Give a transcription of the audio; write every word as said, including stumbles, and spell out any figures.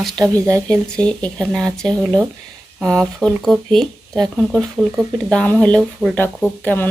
মাছটা ভিজায় ফেলছি। এখানে আছে হলো ফুলকপি। তো এখনকার ফুলকপির দাম হলেও ফুলটা খুব কেমন।